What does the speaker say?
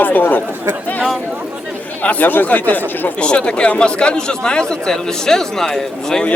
Року. А Я вже з 2006 слухайте, і що року таке, а москаль вже знає за це? Лише знає. Вже йому.